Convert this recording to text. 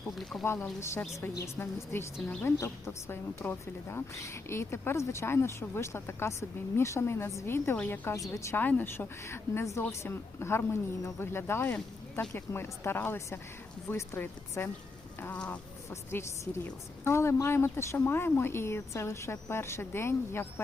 Публікувала лише в своїй основній стрічці новин, тобто в своєму профілі. Да? І тепер, звичайно, що вийшла така собі мішанина з відео, яка, звичайно, що не зовсім гармонійно виглядає, так як ми старалися вистроїти це в стрічці Reels. Ну, але маємо те, що маємо, і це лише перший день. Я